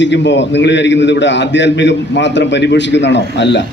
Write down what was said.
നിങ്ങൾ വിചാരിക്കുന്നത് ഇവിടെ ആധ്യാത്മികം മാത്രം പരിപോഷിക്കുന്നതാണോ? അല്ല.